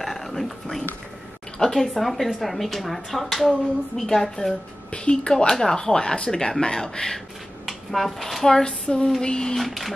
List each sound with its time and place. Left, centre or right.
0.0 s whispering: centre
1.7 s a woman's voice: centre
4.9 s a woman's voice: left
5.5 s speech: centre
7.6 s speech: centre
8.6 s a woman's voice: left
9.6 s speech: centre